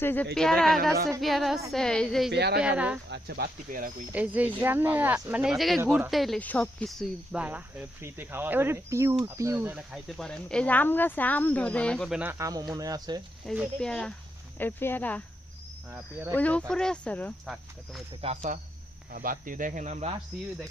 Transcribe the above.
এই যে পেয়ারা গাছে পেয়ারা আছে, এই যে পেয়ারা। আচ্ছা, বাত্তি পেয়ারা কই? এই যে আপনারা মানে এই জায়গায় ঘুরতে এলে সবকিছুই বালা, ফ্রিতে খাওয়া এবারে পিওর পিওর খাইতে পারেন। এই যে আম গাছে আম ধরে, মানা করবে না, আমও মনে আছে। এই যে পেয়ারা, এই পেয়ারা, পেয়ারা ওই যে উপরে আছে আরো। থাক, কাঁচা বাত্তি দেখেন, আমরা আসছি।